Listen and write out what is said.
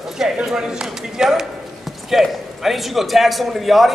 Okay, here's what I need you to do. Feet together. Okay, I need you to go tag someone in the audience.